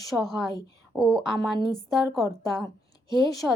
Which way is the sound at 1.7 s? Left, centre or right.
Centre.